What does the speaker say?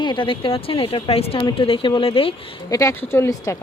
এটা দেখতে পাচ্ছেন, এটার প্রাইসটা আমি একটু দেখে বলে দিই, এটা 140 টাকা।